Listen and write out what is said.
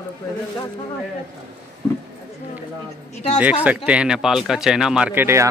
देख सकते हैं नेपाल का चाइना मार्केट है।